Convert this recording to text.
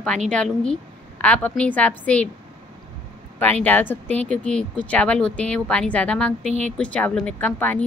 पानी डालूंगी। आप अपने हिसाब से पानी डाल सकते हैं, क्योंकि कुछ चावल होते हैं वो पानी ज़्यादा मांगते हैं, कुछ चावलों में कम पानी।